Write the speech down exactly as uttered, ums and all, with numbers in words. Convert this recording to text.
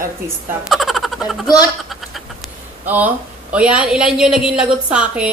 Artista. Lagot! Oh, o yan, ilan yung naging lagot sa akin?